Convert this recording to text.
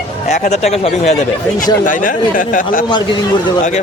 1000 টাকা শপিং হয়ে যাবে, তাই না? ভালো মার্কেটিং করতে পারবে। ওকে।